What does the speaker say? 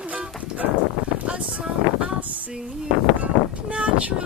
A song I'll sing you naturally.